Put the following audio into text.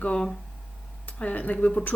Jakby poczułem.